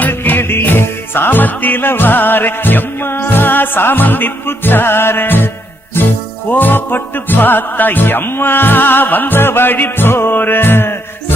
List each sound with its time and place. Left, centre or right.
0.3 s music: left